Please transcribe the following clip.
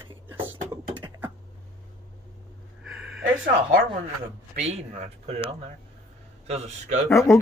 Slow down. It's not a hard one. There's a bead, and I just put it on there. So there's a scope. Well,